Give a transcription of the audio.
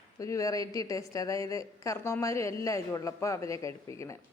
ഒരു variety taste. അതായത് കർന്നോന്മാരും എല്ലാവരും ഉള്ളപ്പോൾ അവരെ കഴിപ്പിക്കണേ.